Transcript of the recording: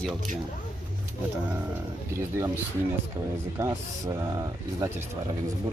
Делки. Это переиздаем с немецкого языка, с издательства Равенсбург.